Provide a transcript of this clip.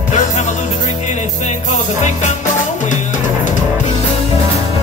Third time I lose, I drink anything, 'cause I think I'm gonna win.